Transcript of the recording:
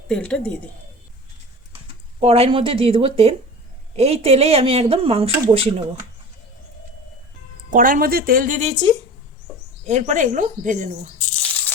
তেলটা দিয়ে দিই। কড়াইয়ের মধ্যে দিয়ে দেবো তেল। এই তেলেই আমি একদম মাংস বসিয়ে নেব। কড়াইয়ের মধ্যে তেল দিয়ে দিয়েছি, এরপরে এগুলো ভেজে নেব।